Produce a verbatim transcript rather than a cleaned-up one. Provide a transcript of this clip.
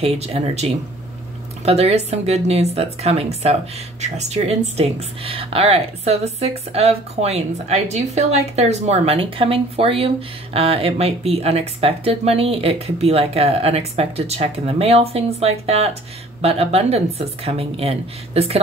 Page energy. But there is some good news that's coming, so trust your instincts. All right, so the Six of Coins. I do feel like there's more money coming for you. Uh, it might be unexpected money. It could be like an unexpected check in the mail, things like that. But abundance is coming in. This could